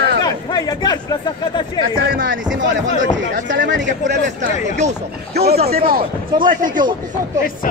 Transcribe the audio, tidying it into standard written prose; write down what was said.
Alza le mani, Simone, quando gira, alza le mani che pure lui è stanco. Chiuso, chiuso Simone, tu e ti chiuso.